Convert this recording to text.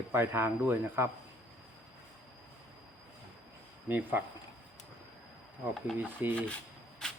ปลายทางด้วยนะครับ มีฝัก ท่อ PVC.